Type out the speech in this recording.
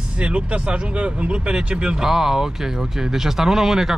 Se luptă să ajungă în grupele Champions League. Ah, ok. Deci asta nu rămâne ca